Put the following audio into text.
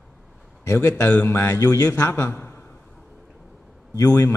Hiểu cái từ mà vui với pháp không? Vui.